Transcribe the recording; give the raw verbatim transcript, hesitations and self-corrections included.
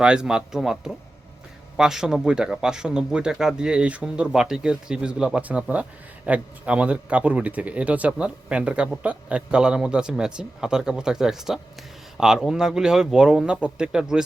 Price মাত্র মাত্র পাঁচশো নব্বই টাকা। পাঁচশো নব্বই টাকা দিয়ে এই সুন্দর বাটিকের থ্রি পিসগুলো পাচ্ছেন আপনারা এক আমাদের কাপড় বিডি থেকে। এটা হচ্ছে আপনার প্যান্টের কাপড়টা, এক কালারের মধ্যে আছে ম্যাচিং, হাতার কাপড় থাকছে এক্সট্রা। আর ওড়নাগুলি হবে বড় ওড়না, প্রত্যেকটা ড্রেস।